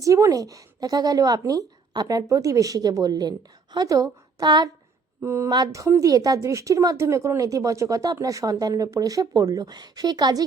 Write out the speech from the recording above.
জীবনে দেখা গেল আপনি আপনার প্রতিবেশীকে বললেন, হয়তো তার মাধ্যম দিয়ে, তার দৃষ্টির মাধ্যমে কোনো নেতিবাচকতা আপনার সন্তানের ওপর এসে পড়লো, সেই কাজে।